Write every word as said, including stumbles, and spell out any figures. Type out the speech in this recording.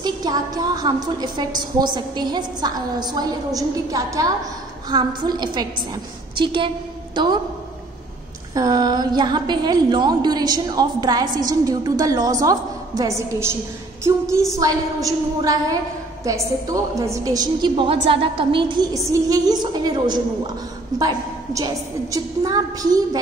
के क्या क्या हार्मफुल इफेक्ट्स हो सकते हैं, सॉइल इरोजन के क्या क्या हार्मफुल इफेक्ट्स हैं, ठीक है। तो यहाँ पे है long duration of dry season due to the loss of vegetation. क्योंकि सॉइल इरोजन हो रहा है, वैसे तो वेजिटेशन की बहुत ज़्यादा कमी थी इसीलिए ही सॉइल इरोजन हुआ, बट जैसे जितना भी।